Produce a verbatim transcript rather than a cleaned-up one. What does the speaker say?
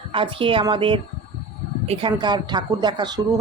আজকে আমাদের এখানকার ঠাকুর দেখা শুরু।